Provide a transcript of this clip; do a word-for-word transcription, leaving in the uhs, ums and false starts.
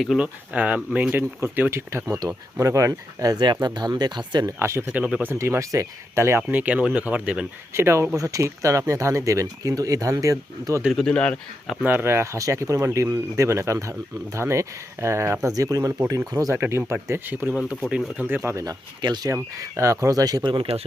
এগুলো মেনটেন করতে হবে ঠিকঠাক মতো। মনে করেন যে আপনার ধান দিয়ে খাচ্ছেন, আশি থেকে নব্বই পার্সেন্ট ডিম আসছে, তাহলে আপনি কেন অন্য খাবার দেবেন? সেটা অবশ্য ঠিক, কারণ আপনি ধানই দেবেন, কিন্তু এই ধান দিয়ে তো দীর্ঘদিন আর আপনার হাঁসে একই পরিমাণ ডিম দেবে না, কারণ ধানে আপনার যে পরিমাণ প্রোটিন খরচ হয় একটা ডিম পাড়তে, সেই পরিমাণ তো প্রোটিন ওখান থেকে পাবে না। ক্যালসিয়াম খরচ হয় সেই পরিমাণ ক্যালসিয়াম।